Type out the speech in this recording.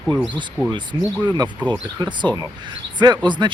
Вузькою смугою навпроти Херсону. Це означає,